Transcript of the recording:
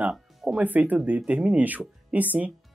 Como efeito determinístico, e sim